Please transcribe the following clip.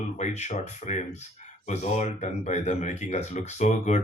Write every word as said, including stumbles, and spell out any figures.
Wide shot frames was all done by them, making us look so good.